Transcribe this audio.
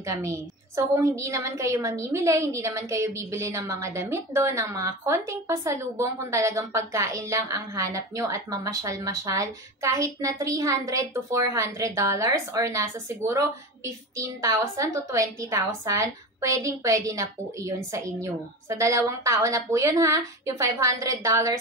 Kami. So kung hindi naman kayo mamimili, hindi naman kayo bibili ng mga damit doon, ng mga konting pasalubong, kung talagang pagkain lang ang hanap nyo at mamasyal-masyal, kahit na $300 to $400 or nasa siguro 15,000 to 20,000, pwedeng-pwede na po iyon sa inyo. Sa dalawang tao na po yun ha, yung $500.